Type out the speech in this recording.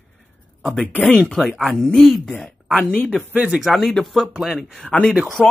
Of the gameplay. I need that. I need the physics. I need the foot planting. I need the cross.